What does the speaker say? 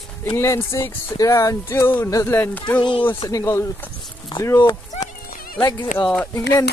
England 6, Iran 2, Netherlands 2, Senegal 0. Like, England.